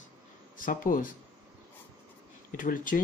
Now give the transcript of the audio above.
Suppose it will change.